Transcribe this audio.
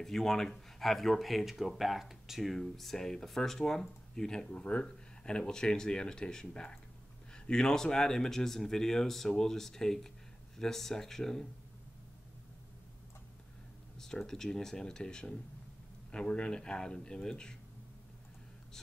If you want to have your page go back to, say, the first one, you can hit revert and it will change the annotation back. You can also add images and videos, so we'll just take this section, start the Genius annotation, and we're going to add an image. So